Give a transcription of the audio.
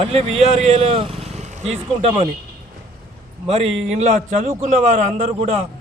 మళ్ళీ విఆర్ఏలు తీసుకుంటామని. మరి ఇలా చదువుకున్న వారు అందరూ కూడా.